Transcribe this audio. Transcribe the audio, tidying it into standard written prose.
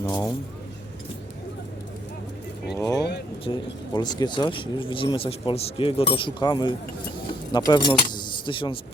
No. O, gdzie polskie coś? Już widzimy coś polskiego, to szukamy. Na pewno z 1000.